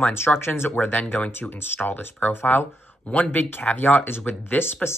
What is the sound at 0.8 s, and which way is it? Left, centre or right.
Speech, left.